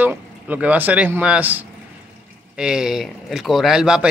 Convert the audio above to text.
Lo que va a hacer es más, el coral va a